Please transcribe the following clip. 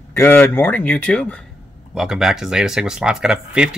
Good morning, YouTube. Welcome back to Zeta Sigma Slots. Got a 50